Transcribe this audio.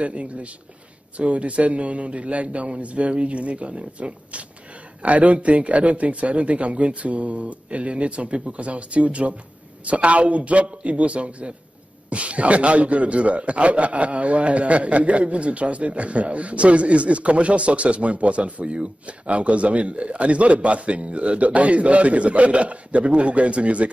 English. So they said no, they like that one. It's very unique and everything. I don't think so. I don't think I'm going to alienate some people because I will still drop. So I will drop Igbo songs. How are you going to do that? Why? You get people to translate them. So is commercial success more important for you? Because, I mean, and it's not a bad thing. Don't think it's a bad thing. There are people who get into music.